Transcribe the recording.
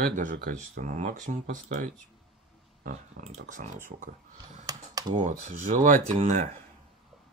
Даже качество на максимум поставить. А, оно так самое высокое. Вот, желательно.